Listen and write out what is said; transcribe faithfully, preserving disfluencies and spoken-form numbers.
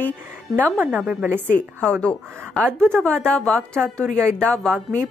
ನಮ್ಮನ್ನ ಬೆಂಬಲಿಸಿ. ಹೌದು, ಅದ್ಭುತವಾದ ವಾಕ್ಚಾತುರ್ಯ ಇದ್ದ ವಾಗ್ಮಿ.